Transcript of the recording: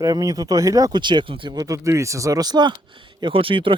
Треба мені тут гіляку чекнути, бо тут, дивіться, заросла. Я хочу її трохи.